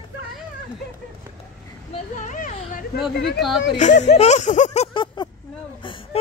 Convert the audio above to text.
मजा आया। मैं अभी भी कांप रही हूँ।